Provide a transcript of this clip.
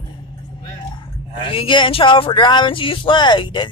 You get in trouble for driving too slow. You did.